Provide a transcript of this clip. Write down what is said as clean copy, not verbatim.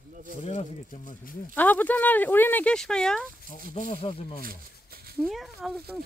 Buraya nasıl geçeceğim ben şimdi? Aha buradan oraya ne geçme ya. Ha, oradan nasıl alacağım ben onu? Niye alırsın?